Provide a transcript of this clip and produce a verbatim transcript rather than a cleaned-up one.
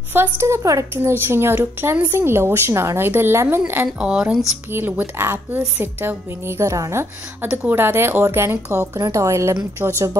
First product എന്ന് വെച്ച് കഴിഞ്ഞാൽ ഒരു ക്ലെൻസിങ് ലോഷൻ ആണ്. ഇത് lemon and orange peel with apple cider vinegar ആണ്. അതുകൂടാതെ ഓർഗാനിക് കോക്കനട്ട് ഓയിലും ജോജോബ.